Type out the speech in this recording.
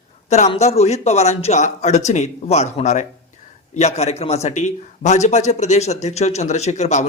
तर आमदार रोहित पवारांच्या अडचणीत वाढ होणार आहे. या कार्यक्रमासाठी भाजपाचे प्रदेश अध्यक्ष चंद्रशेखर बावनकुळे.